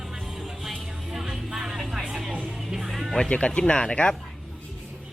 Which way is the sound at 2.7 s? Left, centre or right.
Centre.